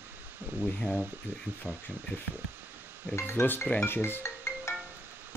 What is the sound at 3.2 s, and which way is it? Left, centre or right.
Speech, left.